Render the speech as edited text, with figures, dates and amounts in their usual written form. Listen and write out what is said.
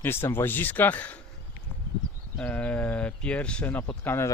Jestem w Łaziskach. Pierwsze napotkane.